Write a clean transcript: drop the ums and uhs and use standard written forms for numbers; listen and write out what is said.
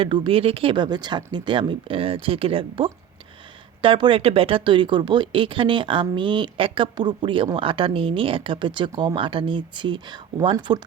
ডুবিয়ে রেখে এভাবে ছাঁকনিতে আমি ছেঁকে রাখবো। তারপর একটা ব্যাটার তৈরি করব। এখানে আমি 1 কাপ পুরোপুরি আটা নিইনি, 1 কাপের চেয়ে কম আটা নিয়েছি। 1/4।